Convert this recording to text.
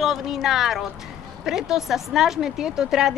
Národ. Preto sa snažme tieto tradície.